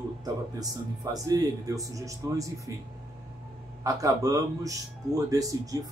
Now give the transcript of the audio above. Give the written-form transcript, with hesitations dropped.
Estava pensando em fazer, ele deu sugestões, enfim. Acabamos por decidir.